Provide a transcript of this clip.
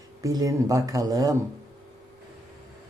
Bilin bakalım.